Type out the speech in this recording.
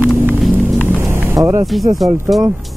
Ahora sí se soltó.